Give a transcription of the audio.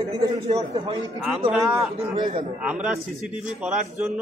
সে অর্থে হয়নি, কিছুই তো হয়নি, এতদিন হয়ে গেল। আমরা সিসিটিভি করার জন্য।